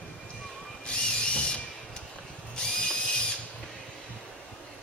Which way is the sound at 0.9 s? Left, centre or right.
Left.